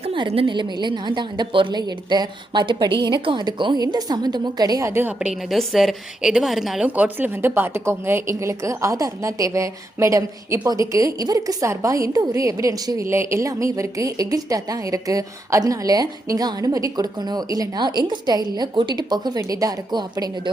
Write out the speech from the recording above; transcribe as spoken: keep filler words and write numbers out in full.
இருந்த நிலைமையில நான் தான் அந்த பொருளை எடுத்தேன், மற்றபடி எனக்கும் அதுக்கும் எந்த சம்மந்தமும் கிடையாது அப்படின்னது. சார், எதுவாக இருந்தாலும் கோர்ட்ஸில் வந்து பார்த்துக்கோங்க, எங்களுக்கு ஆதாரம் தான் தேவை. மேடம், இப்போதைக்கு இவருக்கு சார்பாக எந்த ஒரு எவிடன்ஸும் இல்லை, எல்லாமே இவருக்கு எகில்ட்டாக தான் இருக்குது. அதனால நீங்கள் அனுமதி கொடுக்கணும், இல்லைன்னா எங்கள் ஸ்டைலில் கூட்டிகிட்டு போக வேண்டியதாக இருக்கும் அப்படின்னதும்.